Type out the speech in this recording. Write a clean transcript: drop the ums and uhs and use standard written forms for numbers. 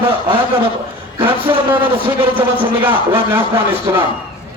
ఆ యొక్క ఖర్చుల బహుమతి స్వీకరించవలసిందిగా వారిని ఆహ్వానిస్తున్నాం.